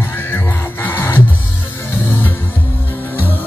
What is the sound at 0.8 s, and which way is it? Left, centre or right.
Music, left.